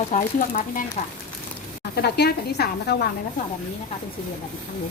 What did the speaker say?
ใช้เชือกมัดให้แน่นค่ะ กระดาษแก้วแผ่นที่3นะคะวางในลักษณะแบบนี้นะคะ เป็นสี่เหลี่ยมแบบทางหมู